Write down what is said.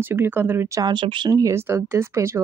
You click on the recharge option, here's this page will